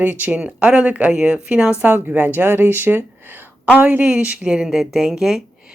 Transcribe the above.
İçin Aralık ayı finansal güvence arayışı, aile ilişkilerinde denge,